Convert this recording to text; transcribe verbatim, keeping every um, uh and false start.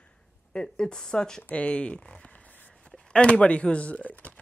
It, it's such a... Anybody who's